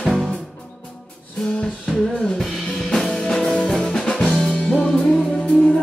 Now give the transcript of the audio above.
사실.